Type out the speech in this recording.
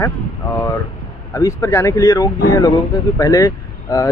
और अभी इस पर जाने के लिए रोक दिए हैं लोगों को, क्योंकि पहले।